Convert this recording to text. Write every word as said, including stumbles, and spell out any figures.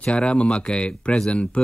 Cara memakai present.